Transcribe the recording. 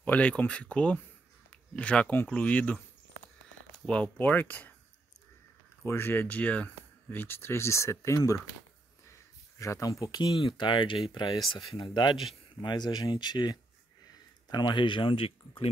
Olha aí como ficou, já concluído o alporque. Hoje é dia 23 de setembro, já está um pouquinho tarde aí para essa finalidade, mas a gente está numa região de